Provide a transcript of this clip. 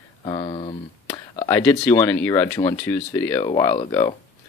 I did see one in Erod212's video a while ago.